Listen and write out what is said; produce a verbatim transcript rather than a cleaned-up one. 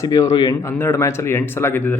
C B ಅವರು ಎಂಟು ಹನ್ನೆರಡು ಮ್ಯಾಚಲ್ಲಿ ಎಂಟು ಸಲ ಗೆದ್ದಿದ್ದಾರೆ.